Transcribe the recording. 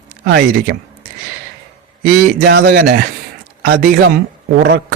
ആയിരിക്കും. ഈ ജാതകന് അധികം ഉറക്കം.